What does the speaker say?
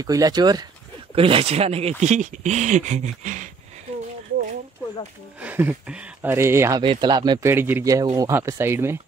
कोयला चोर कोयला चुराने गई थी। अरे यहाँ पे तालाब में पेड़ गिर गया है, वो वहाँ पे साइड में।